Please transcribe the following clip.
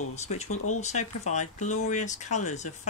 Which will also provide glorious colours of